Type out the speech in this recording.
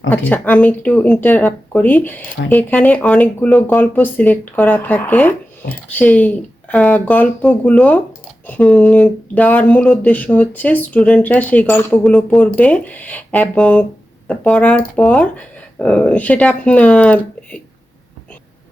আচ্ছা, আমি একটু ইন্টারাপ্ট করি। Fine. এখানে অনেকগুলো গল্প সিলেক্ট করা থাকে। সেই গল্পগুলো দেওয়ার মূল উদ্দেশ্য হচ্ছে স্টুডেন্টরা সেই গল্পগুলো পড়বে এবং পড়ার পর সেটা।